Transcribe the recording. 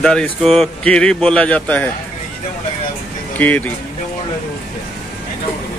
इधर इसको कीरी बोला जाता है, कीरी।